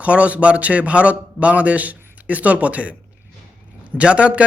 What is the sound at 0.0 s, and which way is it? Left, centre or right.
A man's voice, right.